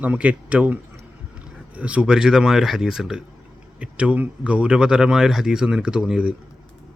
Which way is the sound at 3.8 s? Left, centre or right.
Centre.